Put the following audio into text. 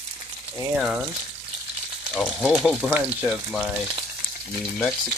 And a whole bunch of my New Mexico.